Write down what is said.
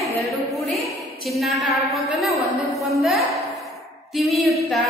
ಎರಡು ಕೂಡಿ ಚಿನ್ನಾಟ ಆಡ್ಕೊಂತಾನ ಒಂದಕ್ಕೊಂದ ತಿವಿಯುತ್ತ.